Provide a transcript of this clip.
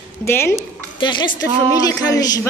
Denn der Rest der Familie kann nicht.